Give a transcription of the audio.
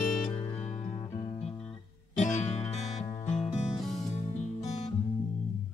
(no speech)